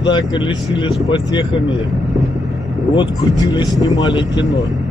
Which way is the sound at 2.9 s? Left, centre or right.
Centre.